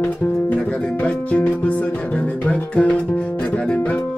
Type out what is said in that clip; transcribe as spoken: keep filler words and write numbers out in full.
Nyagalemba jini musa nyagalemba kan nyagalemba.